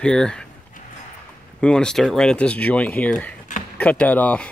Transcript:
Here, we want to start right at this joint here. Cut that off.